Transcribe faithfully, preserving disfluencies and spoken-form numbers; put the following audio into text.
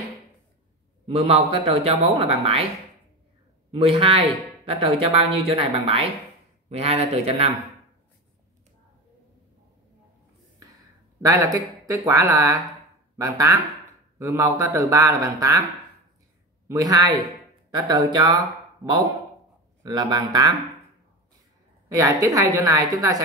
mười một ta trừ cho bốn là bằng bảy. mười hai ta trừ cho bao nhiêu chỗ này bằng bảy? mười hai ta trừ cho năm. Đây là cái kết quả là bằng tám. mười một ta trừ ba là bằng tám. mười hai ta trừ cho bốn là bằng tám. Như vậy tiếp theo chỗ này chúng ta sẽ